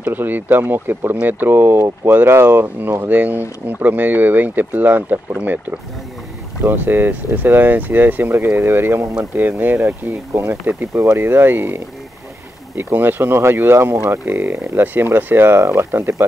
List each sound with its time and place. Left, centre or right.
0.0 s speech: right
3.1 s speech: right
11.1 s speech: right